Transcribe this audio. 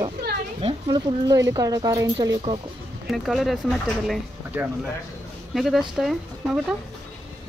നിങ്ങൾ ഫുള്ള് അതിൽ കറയും ചളിയൊക്കെ ആക്കും. അതിനേക്കാളും രസം മറ്റേതല്ലേ? നിനക്ക് ഇതാ ഇഷ്ടമായി? നോക്കട്ടെ.